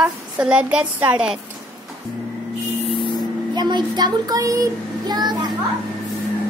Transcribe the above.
So let's get started. এতিয়া মই double কৰিম।